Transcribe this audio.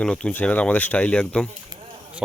নতুন চ্যানেল আমাদের স্টাইলে একদম।